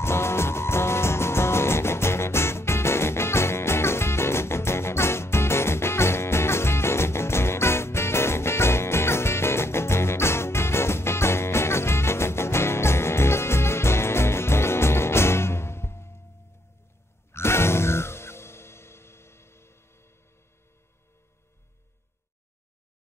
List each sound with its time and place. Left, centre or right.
0.0 s music: left
17.3 s music: left